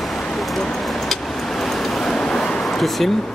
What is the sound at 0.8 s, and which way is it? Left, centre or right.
Vehicle, centre.